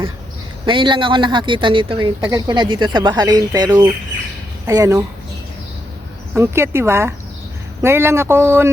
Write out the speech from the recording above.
Ngayon lang ako nakakita nito eh. Tagal ko na dito sa Bahrain pero ayan oh. Ang cute, di ba? Ngayon lang ako.